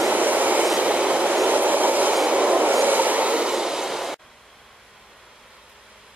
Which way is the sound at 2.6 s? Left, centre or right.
Right.